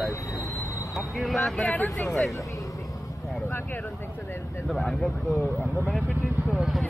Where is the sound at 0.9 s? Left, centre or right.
Centre.